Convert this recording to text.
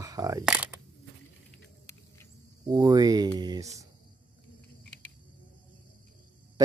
Hai. Wis.